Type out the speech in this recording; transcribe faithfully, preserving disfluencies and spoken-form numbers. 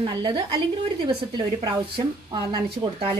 നല്ലത്. അല്ലെങ്കിൽ ഒരു ദിവസത്തിൽ ഒരു പ്രാവശ്യം നനച്ചു കൊടുത്താലും.